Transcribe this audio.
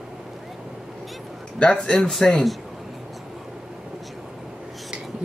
That's insane.